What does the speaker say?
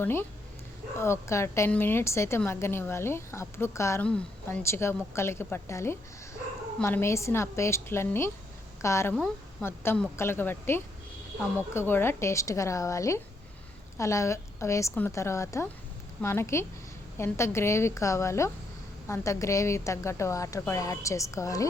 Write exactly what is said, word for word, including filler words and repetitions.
ఒక ten minutes అయితే మగ్గనివ్వాలి. అప్పుడు కారం మంచిగా ముక్కలకి పట్టాలి. మనం వేసిన పేస్ట్లన్నీ కారము మొత్తం ముక్కలకు పట్టి ఆ ముక్క కూడా టేస్ట్గా రావాలి. అలా వేసుకున్న తర్వాత మనకి ఎంత గ్రేవీ కావాలో అంత గ్రేవీకి తగ్గట్టు వాటర్ కూడా యాడ్ చేసుకోవాలి.